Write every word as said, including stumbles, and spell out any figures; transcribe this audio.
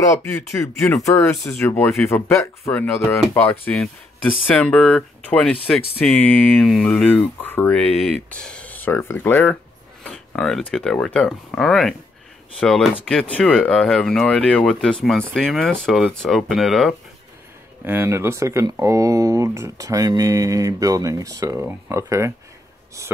What up, YouTube universe? Is your boy FIFA back for another unboxing. December twenty sixteen Loot Crate. Sorry for the glare. All right, let's get that worked out. All right, so let's get to it. I have no idea what this month's theme is, so let's open it up. And it looks like an old-timey building, so okay. So